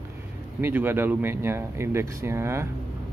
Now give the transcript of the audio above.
Ini juga ada lumenya, indeksnya.